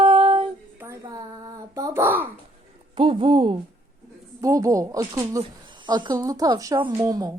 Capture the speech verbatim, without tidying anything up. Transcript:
Bye bye. Baba. Bubu. Bobo akıllı. Akıllı tavşan Momo.